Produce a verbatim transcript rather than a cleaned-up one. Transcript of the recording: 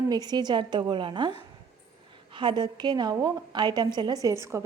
Mixie jar ತಗೊಳ್ಳೋಣ. ಅದಕ್ಕೆ ನಾವು ಐಟಮ್ಸ್ ಎಲ್ಲ ಸೇರಿಸ್ಕೋಬೇಕು.